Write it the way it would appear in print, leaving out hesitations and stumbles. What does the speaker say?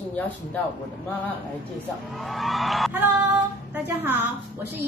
邀请到我的妈妈来介绍。 Hello，大家好，我是。